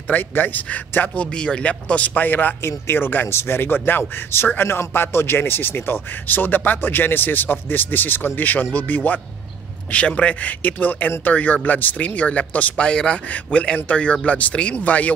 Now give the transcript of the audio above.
Right, guys? That will be your Leptospira interrogans. Very good. Now, sir, ano ang pathogenesis nito? So, the pathogenesis of this disease condition will be what? Siyempre, it will enter your bloodstream. Your Leptospira will enter your bloodstream via